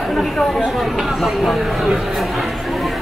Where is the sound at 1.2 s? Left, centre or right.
Centre.